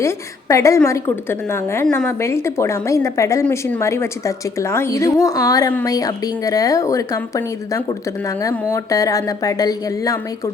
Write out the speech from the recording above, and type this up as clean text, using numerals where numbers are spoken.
Pedal மாதிரி கொடுத்துருந்தாங்க. நம்ம பெல்ட் போடாமல் இந்த பெடல் மிஷின் மாதிரி வச்சு தச்சுக்கலாம். இதுவும் RMI அப்படிங்கிற ஒரு கம்பெனி இதுதான் கொடுத்துருந்தாங்க. மோட்டர், அந்த பெடல் எல்லாமே.